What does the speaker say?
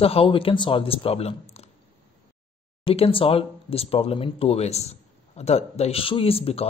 So how we can solve this problem? We can solve this problem in two ways. The issue is because